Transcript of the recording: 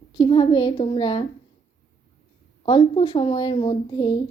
কিভাবে তোমরা অল্প সময়ের মধ্যেই।